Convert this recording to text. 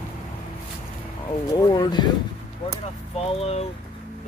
Oh, Lord. We're gonna follow.